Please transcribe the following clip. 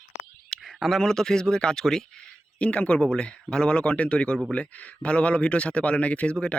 আমরা মূলত ফেসবুকে কাজ করি ইনকাম করবো বলে, ভালো ভালো কন্টেন্ট তৈরি করবো বলে, ভালো ভালো ভিডিও ছাড়তে পারলে নাকি ফেসবুকে।